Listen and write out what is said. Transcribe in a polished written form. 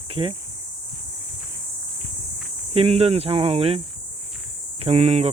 이렇게 힘든 상황을 겪는 것.